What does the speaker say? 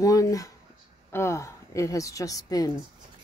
It has just been.